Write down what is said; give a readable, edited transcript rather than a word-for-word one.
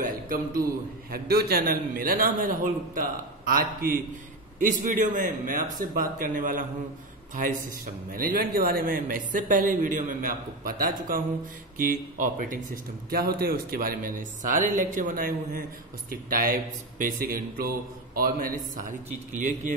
Welcome to Hackdo channel. मेरा नाम है राहुल गुप्ता। आज की इस वीडियो में मैं आपसे बात करने वाला हूं file system management के बारे में। मैं इससे पहले वीडियो में मैं आपको बता चुका हूं कि ऑपरेटिंग सिस्टम क्या होते हैं, उसके बारे में मैंने सारे लेक्चर बनाए हुए हैं, उसके types, basic intro और मैंने सारी चीज़ क्लियर की है।